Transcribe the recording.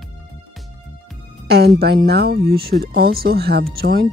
And by now you should also have joined